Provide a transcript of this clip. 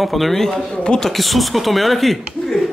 Pra dormir? Puta, que susto que eu tomei, olha aqui.